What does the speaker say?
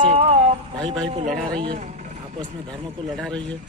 भाई भाई को लड़ा रही है, आपस में धर्म को लड़ा रही है।